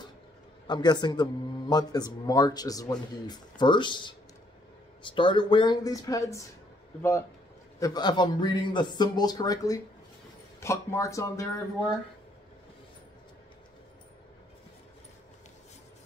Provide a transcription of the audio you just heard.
I'm guessing the month is March is when he first started wearing these pads. If I'm reading the symbols correctly. Puck marks on there everywhere.